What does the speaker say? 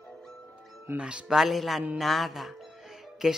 Más vale la nada que